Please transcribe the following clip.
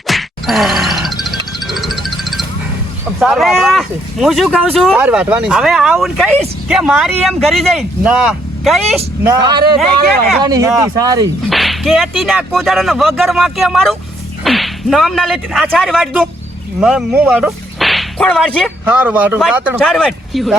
સાર હવે વાટવાની છે. હું શું કહું છું? સાર વાટવાની છે. હવે આવું ને કહીશ કે મારી એમ ઘરે જઈને? ના. કહીશ? ના. નહીં સારે તારે કે ને? વાઢવાની હતી સારી. કેતી ના કોદાળાના વગર વાંકે અમારું નામ ના લેતી. આ સારી વાટ તું. હું વાટું? કોણ વાળશે? સારું વાટું. વાટ, સારી વાટ.